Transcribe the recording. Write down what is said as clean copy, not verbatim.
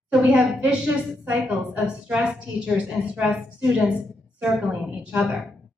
So we have vicious cycles of stressed teachers and stressed students circling each other.